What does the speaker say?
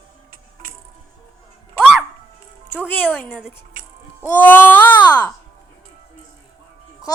Oh! Çok iyi oynadık. Oo!